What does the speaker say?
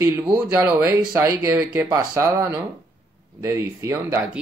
Steelbook, ya lo veis ahí, qué pasada, ¿no? De edición de aquí.